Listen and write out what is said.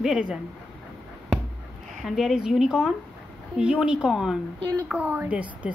Where is N? And where is unicorn? Unicorn. Unicorn. This.